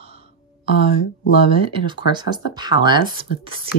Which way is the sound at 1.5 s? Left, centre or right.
Centre.